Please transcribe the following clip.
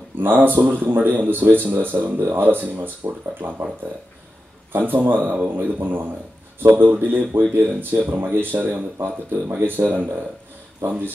நான் சொல்கிறதுக்கு முன்னாடியே வந்து சுரேஷ் சந்திரா சார் வந்து ஆர்ஆர் சினிமாஸ் போட்டு காட்டலாம் படத்தை, கன்ஃபார்மாக அவங்க இது பண்ணுவாங்க. ஸோ அப்படி ஒரு டிலே போயிட்டே இருந்துச்சு. அப்புறம் மகேஷ் சாரே வந்து பார்த்துட்டு, மகேஷ் சார் அண்ட் ராம்ஜி.